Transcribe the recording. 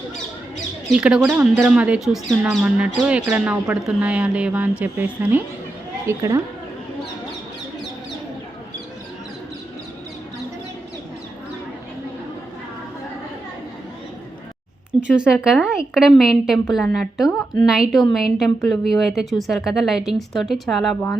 ఇక్కడ కూడా అందరం అదే చూస్తున్నాం అన్నట్టు, ఎక్కడన్నా అవపడుతున్నాయా లేవా అని చెప్పేసి అని. ఇక్కడ చూసారు కదా, ఇక్కడే మెయిన్ టెంపుల్ అన్నట్టు. Night main temple view అయితే చూసారు కదా, లైటింగ్స్ తోటి చాలా బాగుంది.